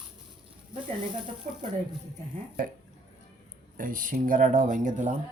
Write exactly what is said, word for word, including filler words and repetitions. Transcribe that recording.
এই সিঙ্গারাটাও ভেঙে দিলাম।